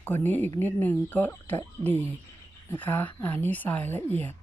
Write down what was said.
กว่านี้อีกนิดนึงก็จะดีนะคะอันนี้ทรายละเอียด